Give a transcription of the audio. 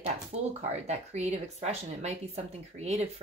That Fool card, that creative expression, it might be something creative for